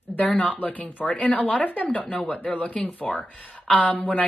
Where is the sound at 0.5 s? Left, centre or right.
Left.